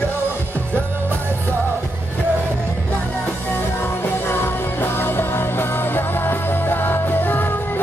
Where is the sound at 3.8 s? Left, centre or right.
Left.